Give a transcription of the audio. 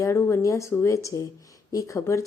દયાળુ વન્યા સૂવે છે ઈ ખબર.